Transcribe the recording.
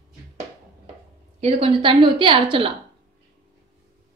இது கொஞ்சம் தண்ணி ஊற்றி அரைச்சிடலாம்.